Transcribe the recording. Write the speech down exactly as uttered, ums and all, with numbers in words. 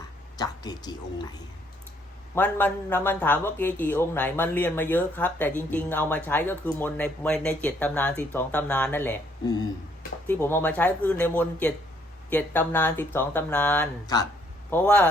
จากเกจิองค์ไหน มันมันมันถามว่าเกจิองค์ไหนมันเรียนมาเยอะครับ แต่จริง ๆ เอามาใช้ก็คือมนต์ในในในเจ็ดตำนานสิบสองตำนานนั่นแหละ อืม ที่ผมเอามาใช้คือในมนต์เจ็ดเจ็ดตำนานสิบสองตำนาน ครับ เพราะว่า